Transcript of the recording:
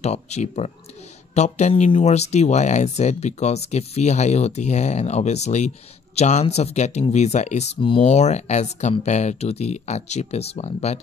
Top cheaper. Top 10 university, why I said, because के fee high होती है and obviously chance of getting visa is more as compared to the cheapest one. But